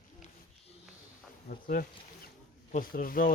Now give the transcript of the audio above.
А це постраждала.